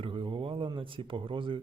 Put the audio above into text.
Відреагувала на ці погрози.